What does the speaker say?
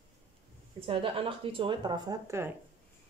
حيت هذا أنا خديته غير طرف هكا.